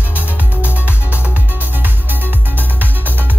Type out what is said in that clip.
(no speech)